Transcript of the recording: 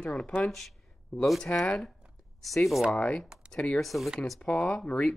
Throwing a punch. Lotad, Sableye, Teddiursa licking his paw, Mareep.